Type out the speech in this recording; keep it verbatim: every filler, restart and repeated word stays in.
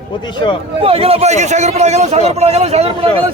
পঁচিশশো। গেল, সাগর পড়া গেল, সাগর পড়া গেল, সাগর পড়া গেল।